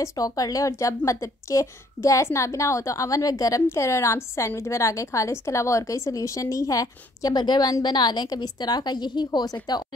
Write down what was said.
Stock कर लें और जब मतलब कि गैस ना भी ना हो तो ओवन में गर्म करें और आराम से सैंडविच बना के खा लें। इसके अलावा और कोई सोल्यूशन नहीं है। या बर्गर बन बना लें कभी इस तरह का, यही हो सकता है।